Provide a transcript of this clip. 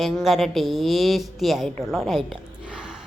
ഭയങ്കര ടേസ്റ്റി ആയിട്ടുള്ള ഒരു ഐറ്റം.